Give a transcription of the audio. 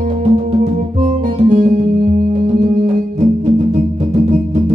(no speech)